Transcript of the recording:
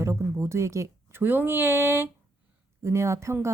여러분 모두에게 조용히 해. 은혜와 평강.